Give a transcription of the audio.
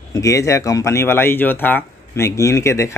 Gauge है company वाला ही जो था, मैं गिन के देखा।